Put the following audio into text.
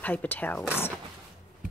Paper towels.